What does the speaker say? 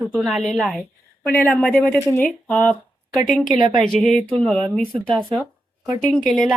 फुटून आलेला आहे. पण याला मध्ये मध्ये तुम्ही कटिंग केलं पाहिजे. हे इथून बघा, मी सुद्धा असं कटिंग केलेलं.